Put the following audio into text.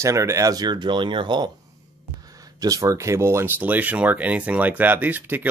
Centered as you're drilling your hole. Just for cable installation work, anything like that. These particular